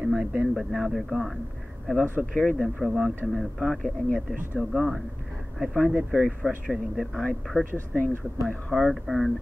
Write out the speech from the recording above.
In my bin, but now they're gone. I've also carried them for a long time in my pocket, and yet they're still gone. I find that very frustrating that I purchase things with my hard-earned